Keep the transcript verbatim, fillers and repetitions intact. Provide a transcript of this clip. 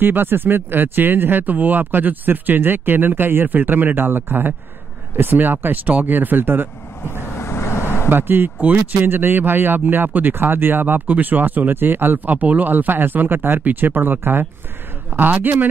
कि बस इसमें चेंज है तो वो आपका जो सिर्फ चेंज है, कैनन का एयर फिल्टर मैंने डाल रखा है इसमें, आपका stock air filter, बाकी कोई चेंज नहीं है भाई। आपने आपको दिखा दिया, अब आपको विश्वास होना चाहिए। Alpha Apollo alpha S one का टायर पीछे पड़ रखा है, आगे मैंने।